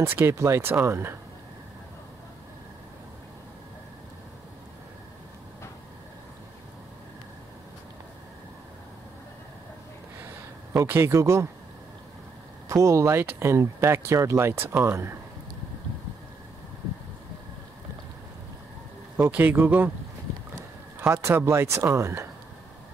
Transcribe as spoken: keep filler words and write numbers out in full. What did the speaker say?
Landscape lights on. OK Google, pool light and backyard lights on. OK Google, hot tub lights on.